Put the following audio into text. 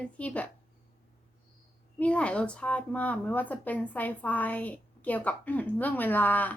ที่แบบ มีหลายรสชาติมาก ไม่ว่าจะเป็นไซไฟเกี่ยวกับ เรื่องเวลา